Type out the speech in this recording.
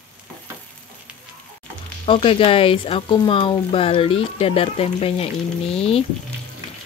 Oke guys, aku mau balik dadar tempenya ini.